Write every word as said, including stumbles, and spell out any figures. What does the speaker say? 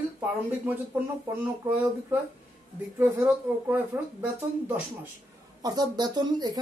প্রারম্ভিক মজুত পণ্য, পণ্য ক্রয় ও বিক্রয়, বিক্রয় ফেরত ও ক্রয় ফেরত, বেতন দশ মাস। অর্থাৎ বেতন এখানে।